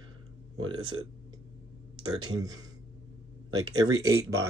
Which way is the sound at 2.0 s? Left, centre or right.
Centre.